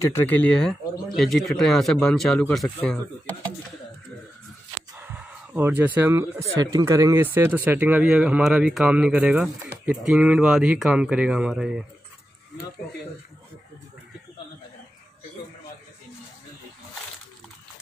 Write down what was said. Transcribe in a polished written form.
Agitator के लिए है। एजिटेटर यहाँ से बंद चालू कर सकते हैं आप। और जैसे हम सेटिंग करेंगे इससे तो सेटिंग अभी हमारा अभी काम नहीं करेगा, ये 3 मिनट बाद ही काम करेगा हमारा ये।